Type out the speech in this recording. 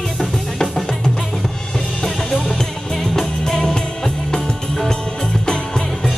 Yes, I can. I know you can, can. Yes, I can. I know you can, can. Yes, I can, can. But hey, you know yes, I can, can.